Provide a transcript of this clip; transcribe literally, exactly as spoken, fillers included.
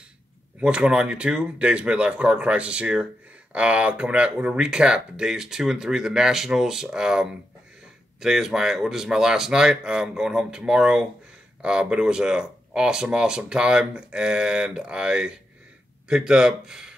What's going on, YouTube? Dave's Midlife Card Crisis here. Uh, coming out with a recap, days two and three of the Nationals. Um, today is my, what is my last night. I'm going home tomorrow, uh, but it was a awesome, awesome time, and I picked up